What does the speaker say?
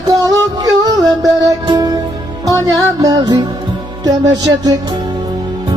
Halok jó emberek, anyám mellé temessetek.